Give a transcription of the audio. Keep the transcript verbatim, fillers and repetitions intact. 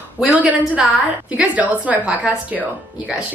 We will get into that. If you guys don't listen to my podcast too, you guys should.